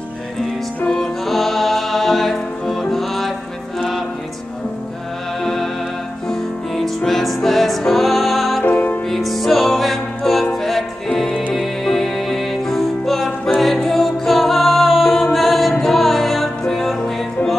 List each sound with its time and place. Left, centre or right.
0.8 s music: centre
1.2 s music: centre
5.4 s music: centre
8.6 s music: left
9.1 s music: centre